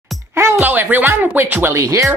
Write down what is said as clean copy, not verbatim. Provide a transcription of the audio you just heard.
Hello everyone, Witch Willie here.